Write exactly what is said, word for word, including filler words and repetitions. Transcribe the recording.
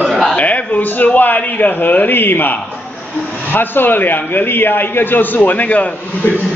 F 是外力的合力嘛，它受了两个力啊，一个就是我那个。